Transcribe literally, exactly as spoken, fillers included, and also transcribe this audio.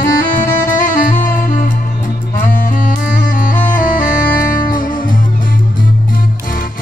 (no speech)